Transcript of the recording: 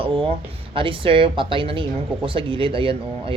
Oh. Ari sir, patay na ni imong kuko sa gilid. Ayan oh. Ayan.